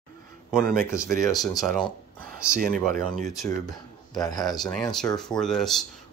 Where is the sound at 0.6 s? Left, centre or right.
Right.